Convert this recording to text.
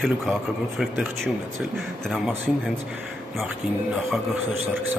Քաղաքականություն էլ տեղ չի ունեցել, դրա մասին հենց նախկին նախագահ Սերժ Սարգսյանը։